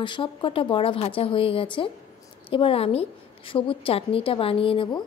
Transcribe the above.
সব কটা বড়া ভাজা হয়ে গেছে। এবার আমি সবুজ চাটনিটা বানিয়ে নেব।